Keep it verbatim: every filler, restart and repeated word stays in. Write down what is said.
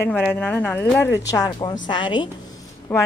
வரதுனால நல்லா ரிச்சாக இருக்கும் saree.